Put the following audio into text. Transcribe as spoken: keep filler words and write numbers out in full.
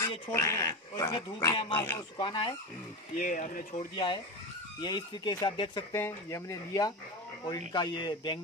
ये छोड़ दिया और इसमें धूप में हम आपको सुखाना है। ये हमने छोड़ दिया है। ये इस तरीके से आप देख सकते हैं, ये हमने लिया और इनका ये बैंगन।